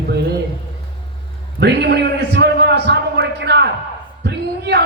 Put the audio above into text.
போயிரு. பிரிங்கி முனிவருக்கு சிவபெருமான் சாபம் கொடுக்கிறார். பிரிங்கி.